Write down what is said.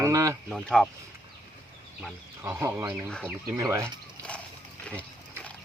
นะ นนท์ชอบ มัน ขอออกหน่อยหนึ่งผมกินไม่ไหว นี่